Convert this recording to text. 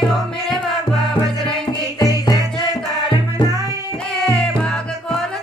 ओ मेरे बाबा बजरंगी तेरी जय जयकार मनाएंगे। बाग खोल।